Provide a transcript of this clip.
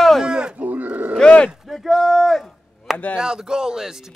Good. You're good. And then now the goal is to